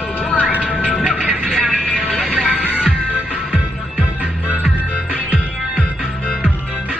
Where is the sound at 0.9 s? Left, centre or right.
Right.